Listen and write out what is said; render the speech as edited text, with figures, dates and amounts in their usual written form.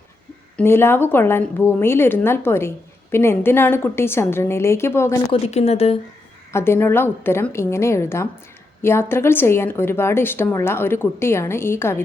നിലാവ് കൊള്ളാൻ ഭൂമിയിലിരുന്നാൽ പോരെ, പിന്നെ എന്തിനാണ് കുട്ടി ചന്ദ്രനിലേക്ക് പോകാൻ കൊതിക്കുന്നത്? അതിനുള്ള ഉത്തരം ഇങ്ങനെ എഴുതാം. യാത്രകൾ ചെയ്യാൻ ഒരുപാട് ഇഷ്ടമുള്ള ഒരു കുട്ടിയാണ് ഈ കവിത.